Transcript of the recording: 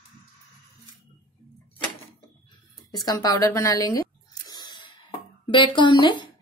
इसका हम पाउडर बना लेंगे। ब्रेड को हमने